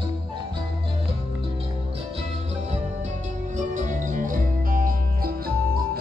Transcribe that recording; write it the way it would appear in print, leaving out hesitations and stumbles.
(no speech)